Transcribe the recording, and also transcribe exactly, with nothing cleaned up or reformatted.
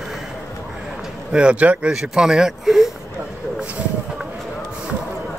Yeah, Jack, there's your Pontiac.